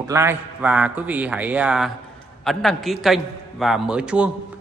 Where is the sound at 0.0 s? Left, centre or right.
Centre.